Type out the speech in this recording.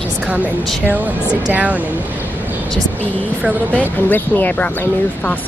Just come and chill and sit down and just be for a little bit. And with me, I brought my new Fossil.